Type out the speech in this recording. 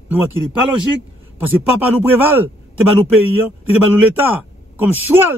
Nou wè ke li pa lojik, paske papa nou Preval te ba nou peyi an, li te ba nou Leta kòm chwa.